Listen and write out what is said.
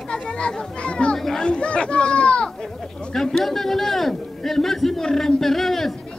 Campeón de goleo, el máximo romperredes.